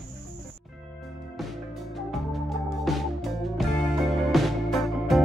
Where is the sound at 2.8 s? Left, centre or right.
Centre.